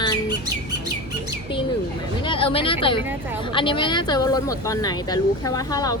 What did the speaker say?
ณ ตี 1ไหมไม่แน่เออไม่แน่ใจ ไม่แน่ใจว่าหมด อันนี้ไม่แน่ใจว่ารถหมดตอนไหน แต่รู้แค่ว่าถ้าเรา